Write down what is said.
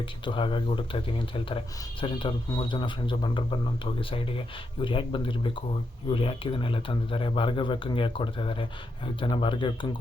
ಬೇಕಿತ್ತು, ಹಾಗಾಗಿ ಹುಡುಕ್ತಾ ಇದ್ದೀನಿ ಅಂತ ಹೇಳ್ತಾರೆ. ಸರಿ ಅಂತ ಅವ್ರು ಮೂರು ಜನ ಫ್ರೆಂಡ್ಸು ಬಂದರು ಬನ್ನು ಅಂತ ಹೋಗಿ ಸೈಡಿಗೆ, ಇವ್ರು ಯಾಕೆ ಬಂದಿರಬೇಕು, ಇವ್ರು ಯಾಕೆ ಇದನ್ನೆಲ್ಲ ತಂದಿದ್ದಾರೆ, ಭಾರ್ಗವ್ ಅಕ್ಕಂಗೆ ಯಾಕೆ ಕೊಡ್ತಾ ಇದ್ದಾರೆ, ಜನ ಭಾರ್ಗವ್ ಅಕ್ಕಂಗೆ.